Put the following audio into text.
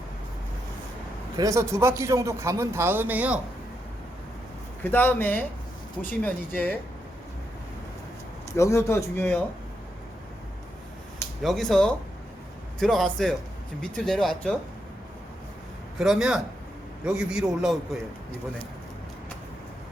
그래서 두 바퀴 정도 감은 다음에요. 그 다음에 보시면 이제 여기서부터 중요해요. 여기서 들어갔어요. 지금 밑으로 내려왔죠? 그러면 여기 위로 올라올 거예요. 이번에.